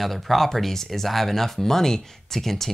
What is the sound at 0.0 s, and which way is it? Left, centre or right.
Speech, centre.